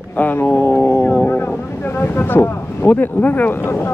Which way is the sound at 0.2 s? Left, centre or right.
Left.